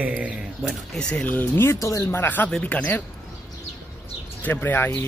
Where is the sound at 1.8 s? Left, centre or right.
Left.